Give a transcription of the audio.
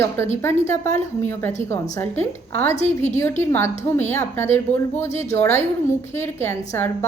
Doctor Dipanwita Pal, homeopathy consultant. আজ এই ভিডিওটির মাধ্যমে আপনাদের বলবো যে জরায়ুর মুখের ক্যান্সার।